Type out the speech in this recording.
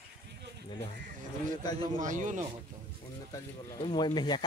ले ले। नेताजी माइयो न होता। नेताजी बोला। मेहिया।